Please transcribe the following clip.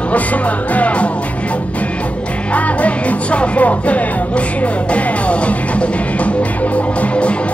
Listen to hell. I hate you tough on them. Listen to hell.